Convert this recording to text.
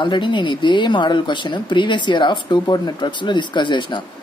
Already నేను ఇదే model question previous year of two port నెట్వర్క్స్లో discuss చేసిన.